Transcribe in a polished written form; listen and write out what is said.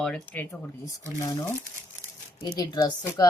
Product అయితే ఒకటి తీసుకున్నాను. ఇది డ్రెస్.